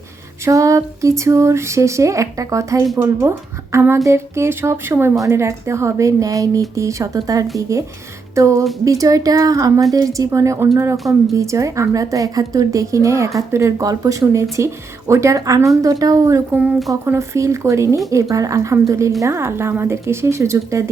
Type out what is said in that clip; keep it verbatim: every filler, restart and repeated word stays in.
সব কিছুর শেষে একটা কথাই বলবো, আমাদেরকে সব সময় মনে রাখতে হবে ন্যায়, নীতি, সততার দিকে। তো বিজয়টা আমাদের জীবনে অন্যরকম বিজয়। আমরা তো একাত্তর দেখি নাই, একাত্তরের গল্প শুনেছি, ওইটার আনন্দটাও ওরকম কখনো ফিল করিনি। এবার আলহামদুলিল্লাহ আল্লাহ আমাদেরকে সেই সুযোগটা।